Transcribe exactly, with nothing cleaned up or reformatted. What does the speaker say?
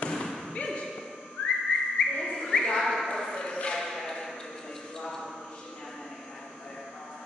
Finch. The dog reports that it was like that when they drew off the leash again, then it got hit by a car.